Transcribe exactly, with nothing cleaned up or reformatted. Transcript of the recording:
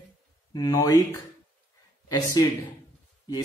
Noic acid. ये।